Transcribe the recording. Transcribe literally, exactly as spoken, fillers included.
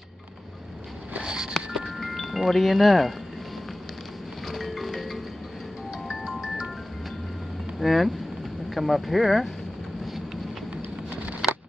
What do you know? Then I come up here.